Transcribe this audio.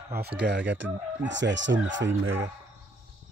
I forgot I got the Satsuma female.